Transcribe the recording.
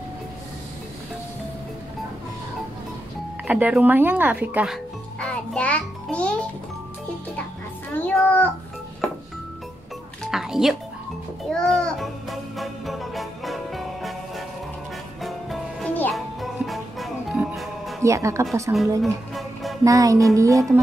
Ada rumahnya nggak, Vika? Ada nih. Yuk kita pasang yuk. Ayo. Yuk. Ini ya? Ya, kakak pasang dulu aja. Nah, ini dia teman.